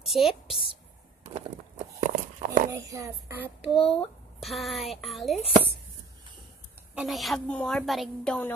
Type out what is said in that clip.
Chips. And I have apple pie Alice. And I have more, but I don't know.